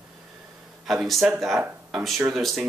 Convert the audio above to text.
Having said that, I'm sure there's things